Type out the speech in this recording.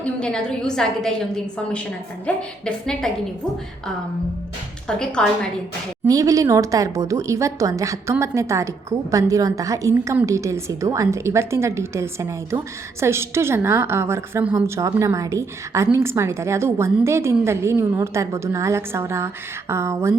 ನಿಮ್ಗೆ ಏನಾದರೂ ಯೂಸ್ ಆಗಿದೆ ಈ ಒಂದು ಇನ್ಫಾರ್ಮೇಷನ್ ಅಂತಂದರೆ, ಡೆಫಿನೆಟಾಗಿ ನೀವು ಅವ್ರಿಗೆ ಕಾಲ್ ಮಾಡಿ ಅಂತ ಹೇಳಿ. ನೀವಿಲ್ಲಿ ನೋಡ್ತಾ ಇರ್ಬೋದು, ಇವತ್ತು ಅಂದರೆ 19ನೇ ತಾರೀಕು ಬಂದಿರುವಂತಹ ಇನ್ಕಮ್ ಡೀಟೇಲ್ಸ್ ಇದು. ಅಂದರೆ ಇವತ್ತಿಂದ ಡೀಟೇಲ್ಸೇನೇ ಇದು. ಸೊ ಇಷ್ಟು ಜನ work from home ಜಾಬ್ನ ಮಾಡಿ ಅರ್ನಿಂಗ್ಸ್ ಮಾಡಿದ್ದಾರೆ. ಅದು ಒಂದೇ ದಿನದಲ್ಲಿ. ನೀವು ನೋಡ್ತಾ ಇರ್ಬೋದು, 4,000 ಒಂದು.